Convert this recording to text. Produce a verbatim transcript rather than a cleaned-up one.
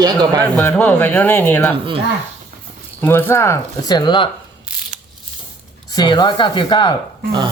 ยังก็บา เบอร์โทรกันอยู่นี่นี่ละ จ้า หมูสร้างเส้นละ สี่ร้อยเก้าสิบเก้า อ่า